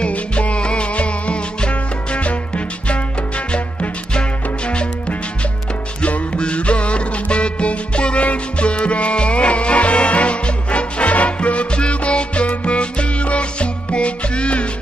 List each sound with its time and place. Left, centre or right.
0.0 s music: left